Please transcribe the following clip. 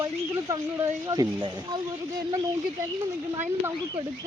ഭയങ്കര സങ്കടമായി. പിന്നെ? അത് വെറുതെ എന്നെ നോക്കി തന്നെ നിൽക്കുന്ന, അതിന് നമുക്ക് കൊടുക്കാം.